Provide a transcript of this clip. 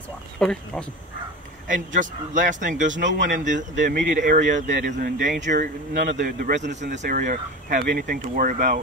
Okay, awesome. And just last thing, there's no one in the immediate area that is in danger. None of the residents in this area have anything to worry about.